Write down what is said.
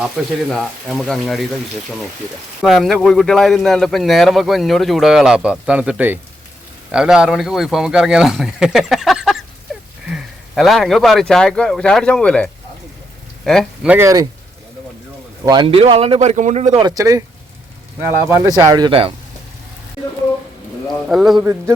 അപ്പൊ ശരി, എന്നാ നമുക്ക് അങ്ങാടിയിലെ വിശേഷം നോക്കിയില്ല. നനഞ്ഞ കോഴിക്കുട്ടികളായിരുന്നാണ്ട് ഇപ്പൊ നേരം വെക്കുമ്പോ ഇങ്ങോട്ട് ചൂടാകളാപ്പ തണുത്തിട്ടേ. രാവിലെ 6 മണിക്ക് കോഴി ഫാമൊക്കെ ഇറങ്ങിയതാണ്. അല്ല, നിങ്ങൾ പറ, ചായ അടിച്ചാൻ പോവല്ലേ? എന്നാ കയറി വണ്ടിയിൽ വെള്ളം പരിക്കം കൊണ്ടുണ്ട് തുടച്ചടി. എളാപ്പാന്റെ ചായ അടിച്ചിട്ടേ. നല്ല സുബിജ്ജ.